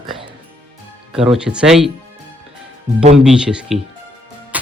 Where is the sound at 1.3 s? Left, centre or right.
Centre.